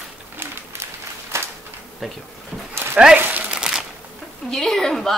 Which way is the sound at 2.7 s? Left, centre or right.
Right.